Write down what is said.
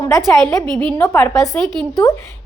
তোমরা চাইলে বিভিন্ন পারপাসেই কিন্তু।